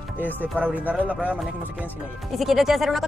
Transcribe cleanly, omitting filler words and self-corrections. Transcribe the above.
Para brindarles la prueba de manejo y no se queden sin ella. Y si quieres ya hacer una